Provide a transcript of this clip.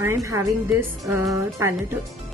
I am having this palette.